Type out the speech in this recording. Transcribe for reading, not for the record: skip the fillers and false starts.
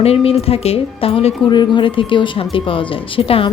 মনের মিল থাকে তাহলে কুড়ের ঘরে থেকেও শান্তি পাওয়া যায়, সেটা।